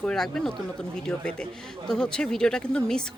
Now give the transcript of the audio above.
করে রাখবেন নতুন নতুন ভিডিও পেতে। তো হচ্ছে ভিডিওটা কিন্তু মিস।